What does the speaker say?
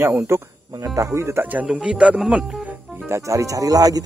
Untuk mengetahui detak jantung kita, teman-teman. Kita cari-cari lagi.